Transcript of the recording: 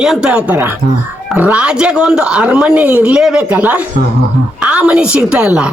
ಅಂತ ಹೇಳ್ತಾರ. ರಾಜಗೊಂದು ಅರಮನೆ ಇರ್ಲೇಬೇಕಲ್ಲ, ಆ ಮನೆ ಸಿಗ್ತಾ ಇಲ್ಲ.